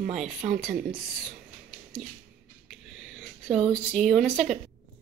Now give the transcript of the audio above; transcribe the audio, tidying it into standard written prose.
My fountains. Yeah. So see you in a second.